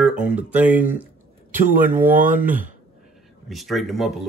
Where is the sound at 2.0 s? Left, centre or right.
Right.